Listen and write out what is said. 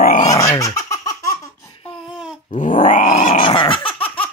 Roar! Roar!